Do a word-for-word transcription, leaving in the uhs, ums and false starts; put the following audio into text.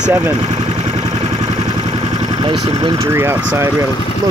Seven. Nice and wintry outside. We had a little